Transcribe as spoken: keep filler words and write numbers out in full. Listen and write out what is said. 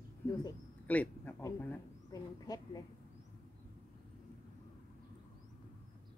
ดูสิ เกล็ดนะออกมาแล้ว เป็นเพชรเลย